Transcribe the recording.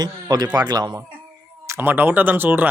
Okay, பார்க்கலாம். அம்மா அம்மா டவுட்டாக தான் சொல்கிறாங்க.